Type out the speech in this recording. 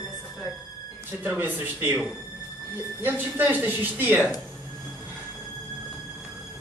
Să plec. Ce trebuie să știu? El citește și știe.